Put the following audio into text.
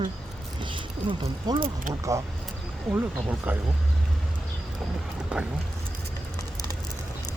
오늘도 올라가 볼까? 올라가 볼까요? 올라가 볼까요?